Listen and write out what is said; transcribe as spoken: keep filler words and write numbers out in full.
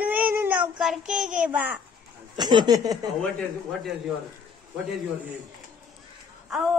ಏನು ನಾವು ಕರ್ಕೆಗೆ ಬಾ. What is what is your what is your name?